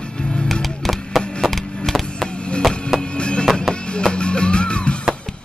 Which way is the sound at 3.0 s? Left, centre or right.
Left.